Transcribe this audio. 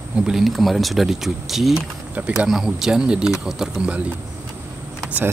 Mobil ini kemarin sudah dicuci, tapi karena hujan jadi kotor kembali. Saya